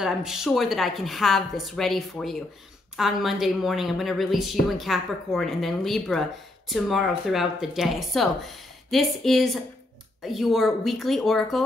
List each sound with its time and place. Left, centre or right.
0.0 s a woman's voice: centre